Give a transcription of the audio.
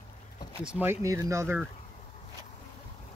This might need another.